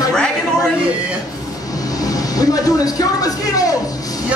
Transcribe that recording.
Dragon already? Yeah. We might do this. Kill the mosquitoes!